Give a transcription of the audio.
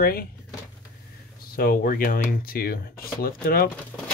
So we're going to just lift it up.